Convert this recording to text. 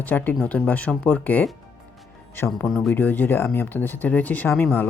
চারটি নতুন বাস সম্পর্কে। সম্পূর্ণ ভিডিও জুড়ে আমি আপনাদের সাথে রয়েছি শামীম আলম।